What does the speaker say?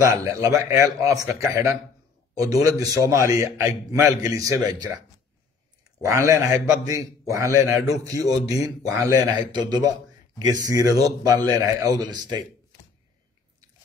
Leh laba ceel oo afka ka xidhan oo dowladdii Soomaaliya ay maalgelisay baa jira. Waxaan leenahay baddii, waxaan leenahay dhulkii oo dihin, waxaan leenahay 7 gasiiradood baan leenahay Awdal State.